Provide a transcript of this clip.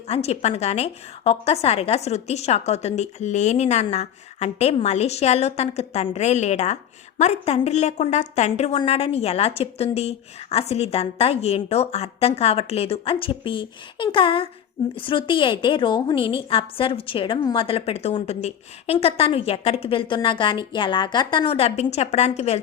అని చెప్పనగానే ఒక్కసారిగా శృతి షాక్ అవుతుంది. లేని నాన్న అంటే మలేషియాలో తనకు తండ్రే లేడా? మరి తండ్రి లేకుండా తండ్రి ఉన్నాడని ఎలా చెప్తుంది? అసలు ఇదంతా ఏంటో అర్థం కావట్లేదు అని చెప్పి ఇంకా శృతి అయితే రోహిణిని అబ్జర్వ్ చేయడం మొదలు పెడుతూ ఉంటుంది. ఇంకా తను ఎక్కడికి వెళ్తున్నా కానీ ఎలాగా తను డబ్బింగ్ చెప్పడానికి.